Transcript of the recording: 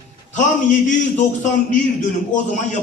Tam 791 dönüm o zaman.